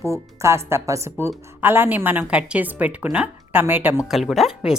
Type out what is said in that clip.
కాస్త పసుపు, అలానే మనం కట్ చేసి పెట్టుకున్న టమాటా ముక్కలు కూడా.